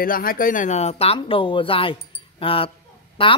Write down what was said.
Là hai cây này là 8 đầu dài, 8.